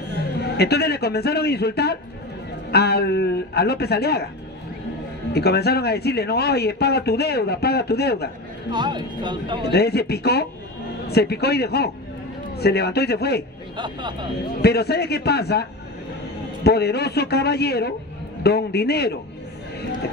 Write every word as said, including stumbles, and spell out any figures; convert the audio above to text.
Entonces le comenzaron a insultar al, a López Aliaga. Y comenzaron a decirle, no, oye, paga tu deuda, paga tu deuda. Entonces se picó, se picó y dejó. Se levantó y se fue. Pero ¿sabe qué pasa? Poderoso caballero, don dinero.